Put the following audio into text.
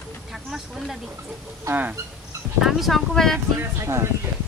ঠাকুমা সন্ধ্যা দিচ্ছে। হ্যাঁ। আমি শঙ্খ বাজাচ্ছি। হ্যাঁ।